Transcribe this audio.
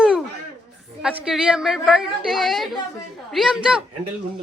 আজকে রিয়ামের বার্থডে। রিয়াম, যাও।